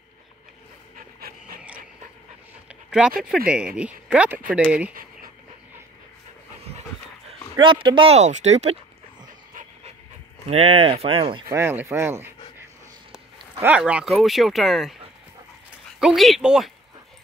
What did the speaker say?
Drop it for Daddy. Drop it for Daddy. Drop the ball, stupid. Yeah, finally, finally, finally. All right, Rocco, it's your turn. Go get it, boy.